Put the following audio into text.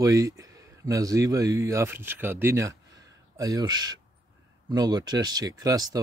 Koji nazivaju i afrička dinja, a još mnogo češće krastavac.